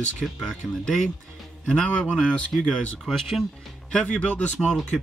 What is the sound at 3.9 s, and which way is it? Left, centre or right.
Speech, centre.